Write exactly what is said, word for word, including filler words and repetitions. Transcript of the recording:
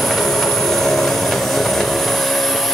(no speech)